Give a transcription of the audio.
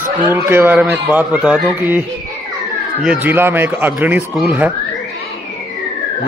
School के बारे में एक बात बता दूं कि ये जिला में एक अग्रणी स्कूल है।